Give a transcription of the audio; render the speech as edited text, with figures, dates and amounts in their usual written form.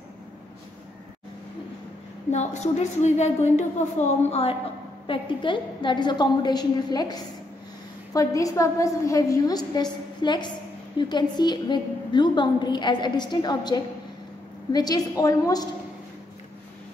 Now students, we are going to perform our practical, that is accommodation reflex. For this purpose we have used this flex, you can see with blue boundary, as a distant object which is almost